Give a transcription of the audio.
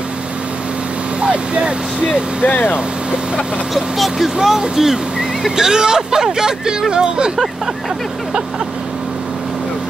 Wipe that shit down. What the fuck is wrong with you? Get it off my goddamn helmet!